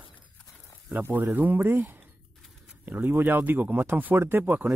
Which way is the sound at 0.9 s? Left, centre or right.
Right.